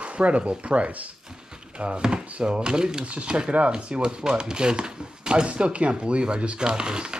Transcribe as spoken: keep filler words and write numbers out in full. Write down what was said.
Incredible price. Um, so let me let's just check it out and see what's what, because I still can't believe I just got this.